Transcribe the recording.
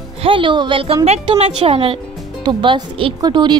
Hello, welcome back to my channel. तो बस एक कटोरी।